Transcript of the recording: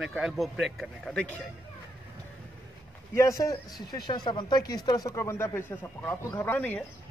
का, elbow break करने का। देखिए आइए, ये ऐसे सिचुएशन ऐसा बनता है कि इस तरह से कोई बंदा पे ऐसे पकड़ा, आपको घबराना नहीं है।